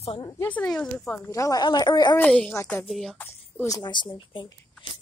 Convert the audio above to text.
Fun. Yesterday was a fun video. I really like that video. It was nice and everything.